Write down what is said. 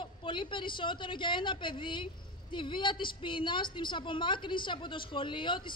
Πολύ περισσότερο για ένα παιδί τη βία της πείνας, της απομάκρυνσης από το σχολείο, της